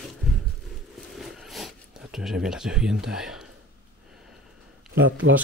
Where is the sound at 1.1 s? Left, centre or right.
Centre.